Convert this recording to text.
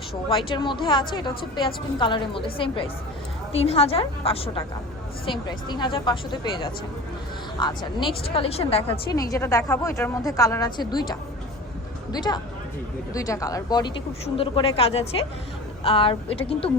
হোয়াইটের মধ্যে আছে, এটা হচ্ছে পেঁয়াজ পিঙ্ক কালারের মধ্যে, সেম প্রাইস 3500 টাকা, সেম প্রাইস 3500-তে পেয়ে যাচ্ছেন। আচ্ছা, নেক্সট কালেকশন দেখাচ্ছি। নেক্সট যেটা দেখাবো, এটার মধ্যে কালার আছে দুইটা, দুইটা দুইটা কালার। বডিতে খুব সুন্দর করে কাজ আছে, আর এটা কিন্তু।